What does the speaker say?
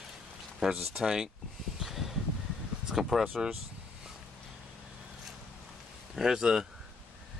There's his tank, his compressors. There's a